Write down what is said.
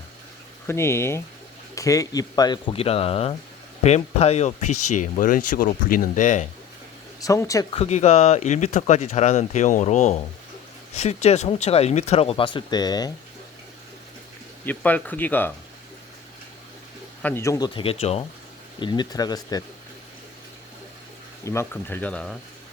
흔히 개 이빨 고기라나 뱀파이어 피시 뭐 이런 식으로 불리는데, 성체 크기가 1m까지 자라는 대형으로 실제 성체가 1m라고 봤을 때 이빨 크기가 한 이 정도 되겠죠. 1m라고 했을 때 이만큼 되려나.